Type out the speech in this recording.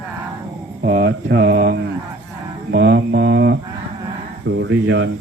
ปะชัง มะมะ สุริยัน